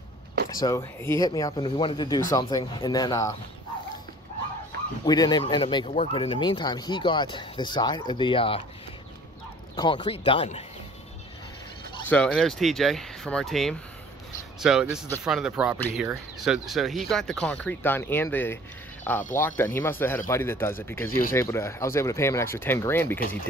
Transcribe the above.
So he hit me up and he wanted to do something, and then we didn't even end up making it work. But in the meantime, he got the side of the concrete done. So, and there's TJ from our team. So this is the front of the property here. So he got the concrete done and the block done. He must have had a buddy that does it, because he was able to, I was able to pay him an extra 10 grand because he